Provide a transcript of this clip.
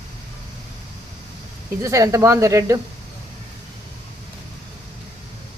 ఇది చూసారు ఎంత బాగుందో రెడ్.